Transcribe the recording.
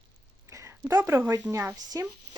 Доброго дня всім!